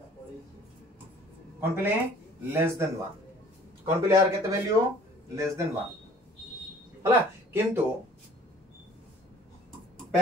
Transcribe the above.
କଣ ପିଲେ? Less than 1। କଣ ପିଲେ, ୟାର କେତେ ଭ୍ୟାଲ୍ୟୁ? ଲେସ୍ ଦେନ୍ 1 ହେଲା। କିନ୍ତୁ।